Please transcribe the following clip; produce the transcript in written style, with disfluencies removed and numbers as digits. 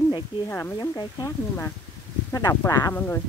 Này kia hay là mấy giống cây khác, nhưng mà nó độc lạ mọi người.